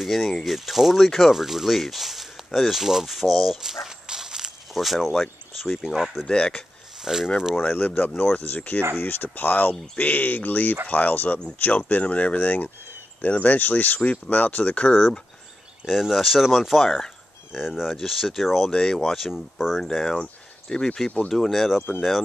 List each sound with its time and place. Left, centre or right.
0.0 s speech: centre
6.2 s speech: centre
7.1 s speech: centre
7.6 s speech: left
15.8 s speech: centre
19.8 s speech: centre